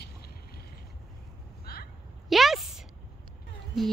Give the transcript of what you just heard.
Yes.